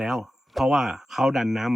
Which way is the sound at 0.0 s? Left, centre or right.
Centre.